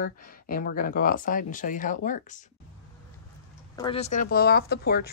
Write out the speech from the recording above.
And we're going to go outside and show you how it works. We're just going to blow off the porch.